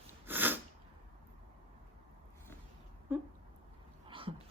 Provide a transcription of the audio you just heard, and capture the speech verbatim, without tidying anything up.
응?